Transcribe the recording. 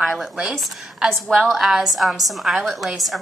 Eyelet lace, as well as some eyelet lace.